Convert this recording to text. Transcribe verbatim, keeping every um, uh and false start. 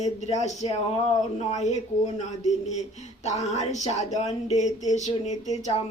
নিদ্রা সেহ নহে কোন দিনে। তাহার সাধন রীতি শুনিতে।